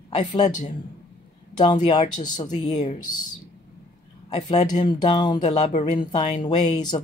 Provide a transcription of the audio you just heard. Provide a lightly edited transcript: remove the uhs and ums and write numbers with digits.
I fled him down the arches of the years. I fled him down the labyrinthine ways of